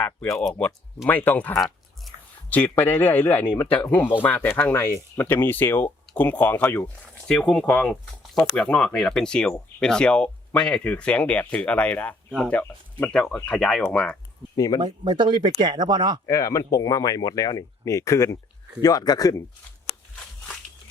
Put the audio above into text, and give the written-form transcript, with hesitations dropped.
ากเปลือกออกหมด ไม่ต้องถาก ฉีดไปเรื่อยๆเรื่อยๆนี่มันจะหุ้มออกมาแต่ข้างใน มันจะมีเซลล์คุ้มครองเขาอยู่ เซลล์คุ้มครองก็เปลือกนอกนี่แหละเป็นเซลล์เป็นเซลล์ไม่ให้ถือแสงแดดถืออะไรนะมันจะขยายออกมา นี่มัน ไม่ต้องรีบไปแกะนะพ่อเนาะ เออมันป่งมาใหม่หมดแล้วนี่ นี่คืนยอดก็ขึ้น